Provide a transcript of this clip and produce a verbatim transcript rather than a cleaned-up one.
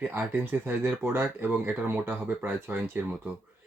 আট ইঞ্চি সাইজের প্রোডাক্ট এবং এটার মোটা হবে প্রায় ছয় ইঞ্চির মতো।